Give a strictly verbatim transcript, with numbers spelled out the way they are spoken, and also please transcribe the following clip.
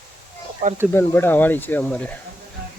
પાર્થિવબેન બડાવાળી છે અમારે.